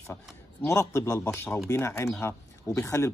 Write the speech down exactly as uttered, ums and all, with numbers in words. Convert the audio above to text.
مرطب للبشرة وبينعمها وبيخلي.